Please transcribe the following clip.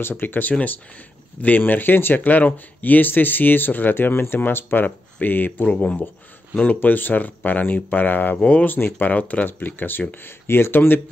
Aplicaciones de emergencia, claro. Y este sí es relativamente más para puro bombo. No lo puedes usar ni para voz ni para otra aplicación. Y el tom de